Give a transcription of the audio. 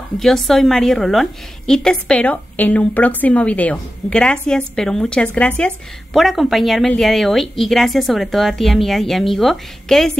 Yo soy Mari Rolón y te espero en un próximo video. Gracias, pero muchas gracias por acompañarme el día de hoy y gracias sobre todo a ti, amiga y amigo, que decidiste.